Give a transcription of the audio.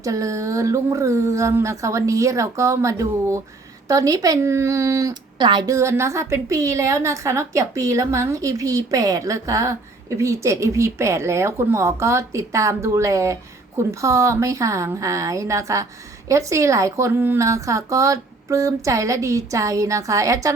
เจริญรุ่งเรืองนะคะ วันนี้เราก็มาดู ตอนนี้เป็น หลายเดือนนะคะ เป็นปีแล้วนะคะนอกจากปีแล้วมั้ง EP 8แล้วค่ะ EP 7 EP 8แล้วคุณหมอก็ติดตามดูแลคุณพ่อไม่ห่างหายนะคะ FC หลายคนนะคะก็ปลื้มใจและดีใจนะคะแอดจัน